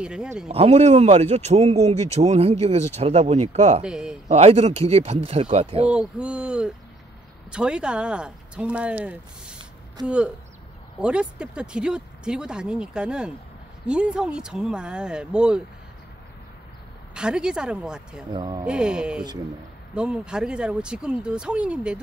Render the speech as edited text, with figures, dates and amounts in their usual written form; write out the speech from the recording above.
일을 해야 되는데. 아무래도 말이죠. 좋은 공기, 좋은 환경에서 자라다 보니까 네. 아이들은 굉장히 반듯할 것 같아요. 저희가 정말 그 어렸을 때부터 데리고 다니니까는 인성이 정말 뭐 바르게 자란 것 같아요. 야, 예. 그러시겠네요. 너무 바르게 자라고 지금도 성인인데도.